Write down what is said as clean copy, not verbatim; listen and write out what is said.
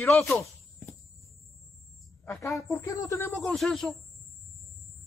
Mentirosos. Acá, ¿por qué no tenemos consenso?